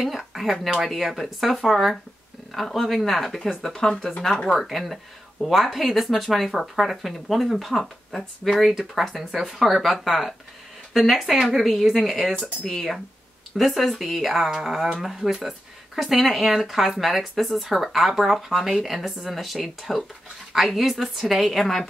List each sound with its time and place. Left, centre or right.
0.0 s speech: centre
3.7 s speech: centre
4.2 s speech: centre